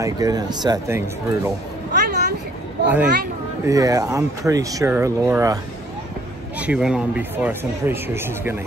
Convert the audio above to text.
My goodness, that thing's brutal. My mom's. I think, yeah, I'm pretty sure Laura, she went on before us. I'm pretty sure she's gonna